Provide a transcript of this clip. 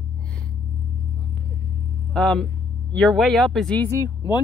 Your way up is easy.